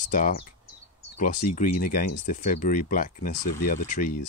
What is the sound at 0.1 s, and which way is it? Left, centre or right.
Speech, left.